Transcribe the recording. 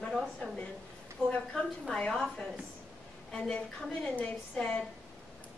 But also men, who have come to my office and they've come in and they've said,